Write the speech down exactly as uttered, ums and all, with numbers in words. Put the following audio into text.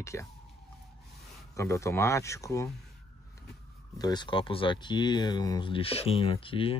Que é. Câmbio automático. Dois copos aqui, uns lixinhos aqui.